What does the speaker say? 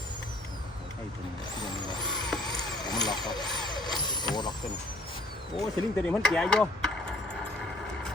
ไอ้ตัวนี้ที่มันว่า โอ้มันล็อกครับ โอ้ล็อกตัวนี้ โอ้สลิงตัวนี้มันแก่อยู่